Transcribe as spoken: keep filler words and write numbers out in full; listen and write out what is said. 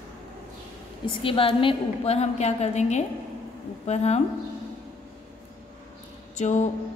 इसके बाद में ऊपर हम क्या कर देंगे, ऊपर हम जो।